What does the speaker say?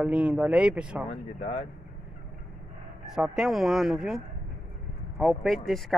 Lindo, olha aí, pessoal. Um ano de idade. Só tem um ano, viu? Olha o peito desse.